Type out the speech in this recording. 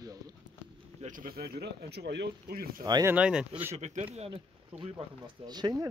Yavru. Diğer köpeklere göre en çok ayıya o girmiş. Aynen. Öyle köpekler yani çok iyi bakılması lazım. Şey nerede?